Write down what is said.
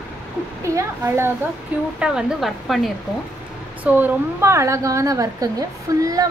குட்டியாக அழகாக க்யூட்டாக வந்து ஒர்க் பண்ணியிருக்கோம். ஸோ ரொம்ப அழகான ஒர்க்குங்க. ஃபுல்லாக.